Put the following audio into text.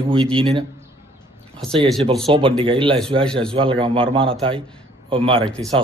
Weydiinina, hase yeeshee bal soo bandhiga ilaa su-aashaa su-aal lagama maarmaana tahay oo maaragtay saas.